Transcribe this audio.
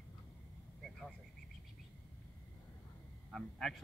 Yeah, toss it. I'm actually.